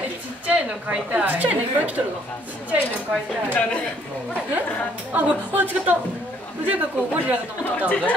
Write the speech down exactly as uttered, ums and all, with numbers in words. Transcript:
ちっちゃいの買いたい。ちっちゃいのいっぱい来とるわ。ちっちゃいの買いたい。え？あ、これ、あ、違った。腕がこうゴリラかと思った。